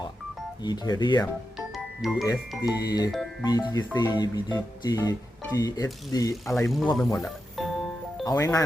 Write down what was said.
Ethereum USD BTC BTG GSD อะไรมั่วไปหมดอะ เอาง่ายๆ